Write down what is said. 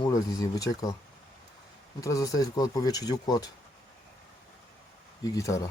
Hamulec, nic nie wycieka. No teraz zostaje tylko odpowietrzyć układ i gitara.